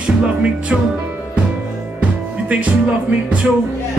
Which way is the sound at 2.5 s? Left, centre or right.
Centre.